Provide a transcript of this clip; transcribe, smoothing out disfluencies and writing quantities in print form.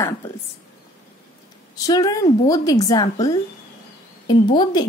Examples. Children, in both the